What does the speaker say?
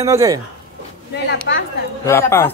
¿No qué? De la pasta. De la pasta.